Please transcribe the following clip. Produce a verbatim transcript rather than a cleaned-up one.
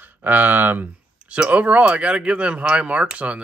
Um, so overall, I gotta give them high marks on